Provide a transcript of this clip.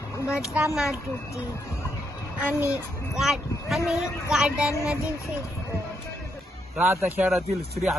भद्रा मारुती. आम्ही गार्डनमध्ये फिरतो. राहता शहरातील श्री.